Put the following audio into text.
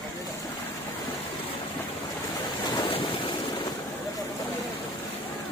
(no speech)